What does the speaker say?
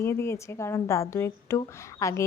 দিয়েছে, কারণ দাদু একটু আগে।